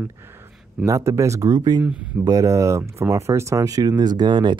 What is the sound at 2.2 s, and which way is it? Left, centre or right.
Speech, right.